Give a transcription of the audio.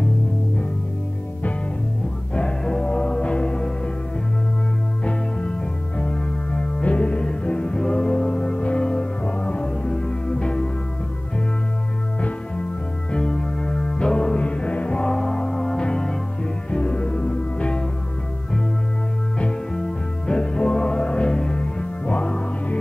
That boy isn't good for you, though he may want you to. This boy wants you.